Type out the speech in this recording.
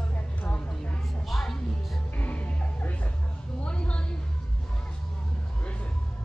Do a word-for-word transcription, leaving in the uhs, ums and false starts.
Harley Davidson sheet. Good morning, honey.